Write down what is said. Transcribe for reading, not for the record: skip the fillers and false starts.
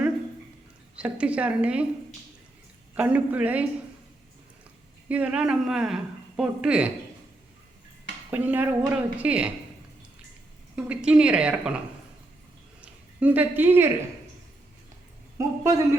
சக்தி சாரணி, கண்ணுப்பிழை இதெல்லாம் நம்ம போட்டு கொஞ்ச நேரம் ஊற வச்சு இப்படி தீநீரை இறக்கணும். இந்த தீநீர் 30.